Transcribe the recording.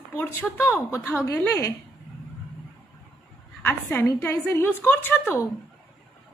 পরছো তো কোথাও গেলে? আর স্যানিটাইজার ইউজ করছো তো?